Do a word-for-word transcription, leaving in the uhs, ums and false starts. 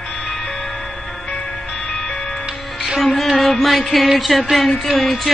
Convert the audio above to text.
Come out of my cage, I've been doing.